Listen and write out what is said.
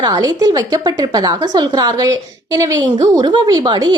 ஆலயத்தில் வைக்கப்பட்டிருப்பதாக சொல்கிறார்கள். எனவே இங்கு உருவ வழிபாடு